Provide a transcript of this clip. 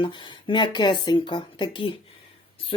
М'якесенька, такі.